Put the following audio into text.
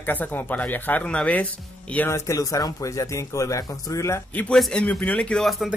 Casa como para viajar una vez y ya una vez que la usaron, pues ya tienen que volver a construirla. Y pues en mi opinión le quedó bastante.